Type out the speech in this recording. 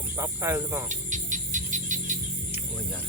ต้มตับไก่พี่น้อง โอ้ยอยาก